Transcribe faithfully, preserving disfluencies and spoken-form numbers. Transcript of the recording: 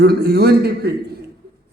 U N D P.